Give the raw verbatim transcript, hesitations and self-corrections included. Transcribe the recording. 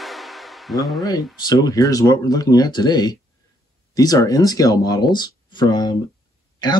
All right, so here's what we're looking at today. These are N-scale models from